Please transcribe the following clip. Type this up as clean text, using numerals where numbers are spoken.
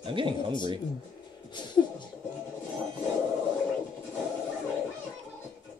I'm getting hungry.